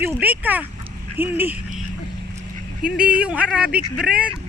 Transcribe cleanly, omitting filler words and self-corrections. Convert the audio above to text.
You bake ah. Hindi yung Arabic bread.